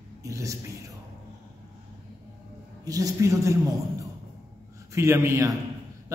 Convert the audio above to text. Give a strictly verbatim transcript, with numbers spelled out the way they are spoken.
Il respiro, il respiro del mondo. Figlia mia,